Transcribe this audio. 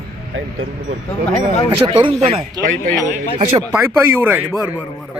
अच्छा, तरुण पण आहे. अच्छा, पायी पायी येऊ राहिले. बर बर बर.